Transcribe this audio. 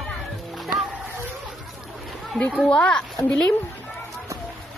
Hindi kuha. Ang dilim.